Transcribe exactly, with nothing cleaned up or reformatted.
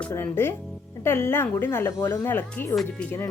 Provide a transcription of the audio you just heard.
കൊടുക്കുന്നുണ്ട്. എന്നിട്ട് എല്ലാം കൂടി നല്ലപോലെ ഒന്ന് ഇളക്കി യോജിപ്പിക്കുന്നുണ്ട്.